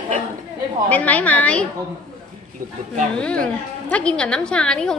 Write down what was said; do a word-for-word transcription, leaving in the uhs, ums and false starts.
เป็นไม้ไม้ หลุดหลุดกล้อง อืมถ้ากินกับน้ำชานี่คง